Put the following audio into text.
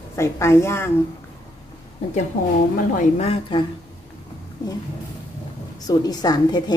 ใส่ปลาย่าง มันจะหอมอร่อยมากค่ะ เนี่ย สูตรอีสานแท้ๆ